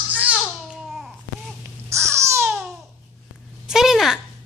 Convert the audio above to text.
세린아.